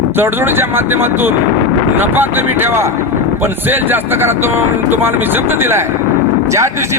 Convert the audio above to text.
तडजोडीच्या माध्यमातून नफा कमी ठेवा, पण सेल जास्त करा. तुम्हाला मी शब्द दिलाय, ज्या दिवशी.